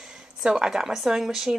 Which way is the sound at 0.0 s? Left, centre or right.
Centre.